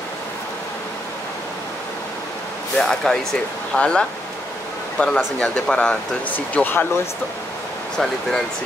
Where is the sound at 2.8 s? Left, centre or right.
Centre; by 6.8 s left.